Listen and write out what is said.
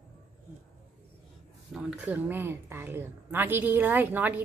นอนเครื่องแม่ตาเหลือกนอนดีๆเลย นอนดี